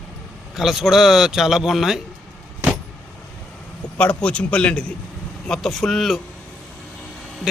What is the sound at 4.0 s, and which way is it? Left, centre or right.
Speech, centre.